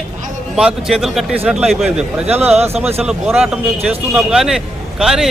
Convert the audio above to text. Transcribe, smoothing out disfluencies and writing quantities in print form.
మాకు చేతులు కట్టేసినట్లు అయిపోయింది. ప్రజల సమస్యలు పోరాటం మేము చేస్తున్నాం కానీ.